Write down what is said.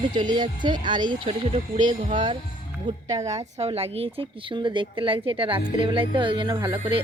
চলে যাচ্ছে। আর এই যে ছোট ছোট কুড়ে ঘর, ভুট্টা গাছ সব লাগিয়েছে, কি সুন্দর দেখতে লাগছে। এটা রাত্রেবেলায় তো ওই জন্য ভালো করে।